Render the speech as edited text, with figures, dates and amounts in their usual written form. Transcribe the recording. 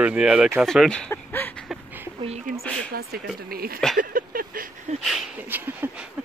In the air there, Catherine. Well, you can see the plastic underneath.